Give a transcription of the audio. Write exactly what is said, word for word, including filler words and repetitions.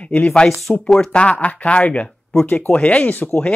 Ele vai suportar a carga. Porque correr é isso, correr.